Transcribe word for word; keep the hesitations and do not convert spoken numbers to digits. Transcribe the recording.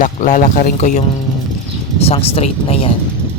Lalakarin ko yung isang street na yan.